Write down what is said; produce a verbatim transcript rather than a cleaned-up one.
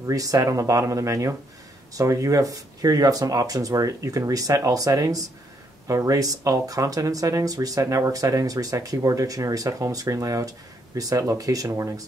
Reset on the bottom of the menu. So you have here you have some options where you can reset all settings, erase all content and settings, reset network settings, reset keyboard dictionary, reset home screen layout, reset location warnings.